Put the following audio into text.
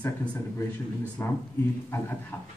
Second celebration in Islam, Eid al-Adha.